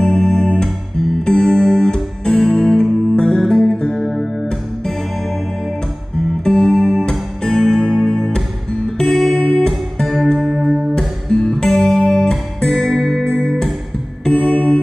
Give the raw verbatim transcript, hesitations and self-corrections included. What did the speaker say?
(no speech)